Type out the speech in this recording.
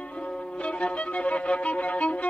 (no speech)